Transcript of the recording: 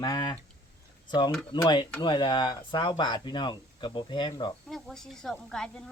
มาสองหน่วยหน่วยละ20 บาทพี่น้องกับโบแพงดอก นึกว่าสีส้มกลายเป็น